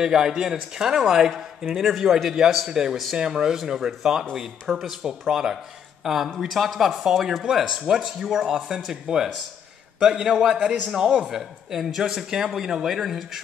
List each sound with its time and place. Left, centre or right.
0.0 s a man's voice: centre
10.5 s a man's voice: centre